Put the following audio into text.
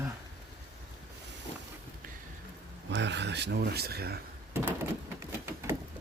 Vay arkadaş, ne uğraştık ya.